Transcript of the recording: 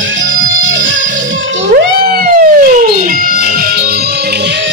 Woo!